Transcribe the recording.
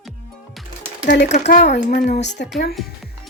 Далі какао, і в мене ось таке.